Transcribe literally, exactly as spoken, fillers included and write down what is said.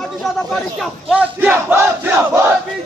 Janata Party. Zindabad, zindabad.